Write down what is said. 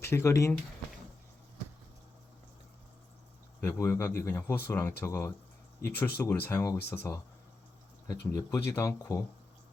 필그린 외부 외곽이 그냥 호수랑 저거 입출수구를 사용하고 있어서 좀 예쁘지도 않고.